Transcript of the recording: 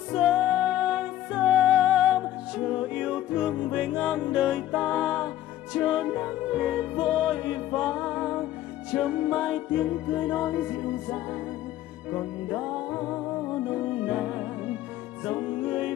Sáng sớm chờ yêu thương về ngang đời ta, chờ nắng lên vội vàng, chờ mai tiếng cười nói dịu dàng còn đó nồng nàn dòng người.